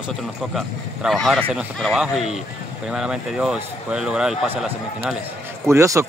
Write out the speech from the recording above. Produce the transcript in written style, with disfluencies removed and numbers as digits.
Nosotros nos toca trabajar, hacer nuestro trabajo y primeramente Dios poder lograr el pase a las semifinales. Curioso.